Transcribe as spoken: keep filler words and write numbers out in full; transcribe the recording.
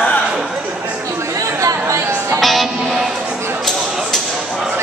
You moved that mic stand.